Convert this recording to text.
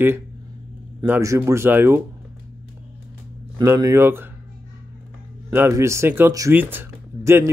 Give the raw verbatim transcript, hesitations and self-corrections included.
N ap jwe boul sa yo nan New York. N ap jwe senkantwit dènye.